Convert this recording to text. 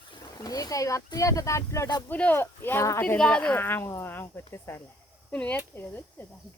నీకు అవి వస్తాయట దాంట్లో డబ్బులు, ఉట్టిది కాదు. ఆమెకు వచ్చేసారి. నువ్వు వేస్తే కదా వచ్చేది దాంట్లో.